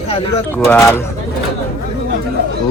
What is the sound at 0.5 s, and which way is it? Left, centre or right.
Speech, centre.